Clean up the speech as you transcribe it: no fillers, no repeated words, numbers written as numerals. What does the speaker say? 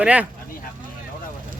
เนี่ย อันนี้หักนี่เราได้ว่า